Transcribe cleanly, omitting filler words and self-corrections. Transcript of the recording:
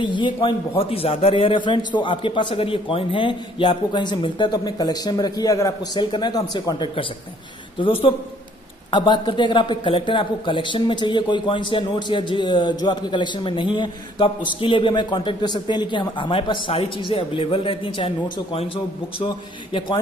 ये कॉइन बहुत ही ज्यादा रेयर है फ्रेंड्स, तो आपके पास अगर ये कॉइन है या आपको कहीं से मिलता है तो अपने कलेक्शन में रखिए। अगर आपको सेल करना है तो हमसे कॉन्टेक्ट कर सकते हैं। तो दोस्तों अब बात करते हैं, अगर आप एक कलेक्टर हैं, आपको कलेक्शन में चाहिए कोई कॉइन्स या नोट्स या जो आपके कलेक्शन में नहीं है तो आप उसके लिए भी हमें कॉन्टेक्ट कर सकते हैं। लेकिन हमारे पास सारी चीजें अवेलेबल रहती हैं, चाहे नोट्स हो, कॉइन्स हो, बुक्स हो या कॉइन।